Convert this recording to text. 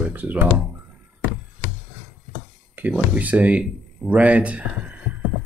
Works as well. Okay, what do we say? Red.